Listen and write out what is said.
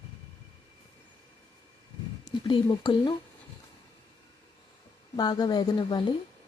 ఇప్పుడు ఈ ముక్కలను బాగా వేగనివ్వాలి.